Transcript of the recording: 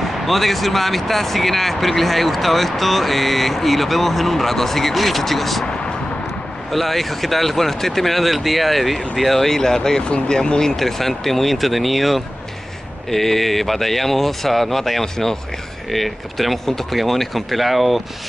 Vamos a tener que subir más amistad, así que nada, espero que les haya gustado esto y los vemos en un rato, así que cuídense, chicos. Hola hijos, ¿qué tal? Bueno, estoy terminando el día de hoy, la verdad que fue un día muy interesante, muy entretenido. Batallamos, o sea, no batallamos, sino capturamos juntos Pokémones con Pelado.